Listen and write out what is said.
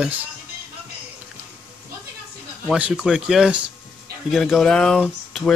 Once you click yes, you're going to go down to where